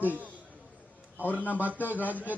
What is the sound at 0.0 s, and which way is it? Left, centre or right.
Speech, right.